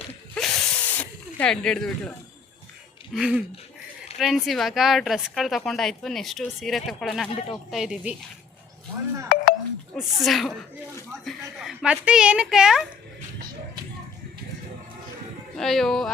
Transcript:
ಕಂಡಿಡ್ದ್ಬಿಟ್ಲು. Friends, ಇವಾಗ ಡ್ರೆಸ್ಗಳು ತಗೊಂಡಾಯ್ತು. Next ಸೀರೆ ತಗೊಳ್ಳೋಣ ಅಂದ್ಬಿಟ್ಟು ಹೋಗ್ತಾ ಇದ್ದೀವಿ. ಸೊ ಮತ್ತೆ ಏನಕ್ಕೆ? ಅಯ್ಯೋ.